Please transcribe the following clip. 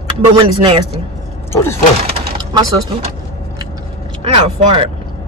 But when it's nasty. What is for? My sister. I got a fart.